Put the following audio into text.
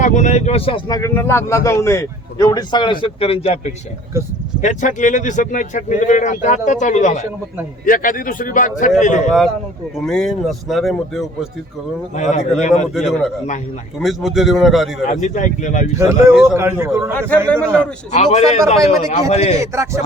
लागू नये किंवा शासनाकडनं लादला जाऊ नये, एवढीच सगळ्या शेतकऱ्यांची अपेक्षा आहे. हे छाटलेले दिसत नाही. छाटणीचा पिरियड आमचा आता चालू झाला. एखादी दुसरी बाग छाटलेली आहे. बाबा, तुम्ही नसणारे मुद्दे उपस्थित करून नाही, अधिकाऱ्यांना मुद्दे देऊ नका. नाही, नाही. तुम्हीच मुद्दे देऊ नका अधिकारी. आम्हीच ऐकलेला विषय. ठरलंय हो, काळजी करू नका, सांगितलं ना. आभारी आहे, नुकसान भरपाईमध्ये आभारी आहे. घेतली द्राक्ष.